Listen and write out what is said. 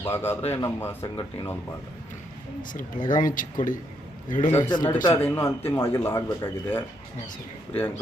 ಭಾಗ ಆದರೆ ನಮ್ಮ ಸಂಘಟನೆ ಇನ್ನೊಂದು ಭಾಗ. ಸರ್, ಬೆಳಗಾವಿ, ಚಿಕ್ಕೋಡಿ ಎರಡೂ ಚರ್ಚೆ ನಡೀತಾ ಇದೆ, ಇನ್ನೂ ಅಂತಿಮ ಆಗಿಲ್ಲ, ಆಗಬೇಕಾಗಿದೆ. ಹಾಂ ಸರ್. ಪ್ರಿಯಾಂಕಾ.